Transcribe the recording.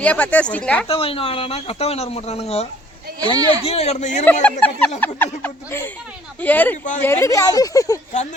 ஐயா பத்த வச்சிட்டீங்களா? கட்டை வாங்கினு வாடானா கட்டை வாங்கி வர மாட்டானுங்க. எங்கேயோ கீழே கிடந்த இரும்பு அந்த கட்டையெல்லாம் கொடுத்துட்டு கொடுத்துட்டு எரு. கண்ணு.